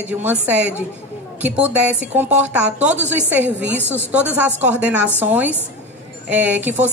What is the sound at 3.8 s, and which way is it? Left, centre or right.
Speech, centre.